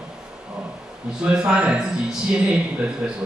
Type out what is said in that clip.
哦，你除了发展自己企业内部的这个所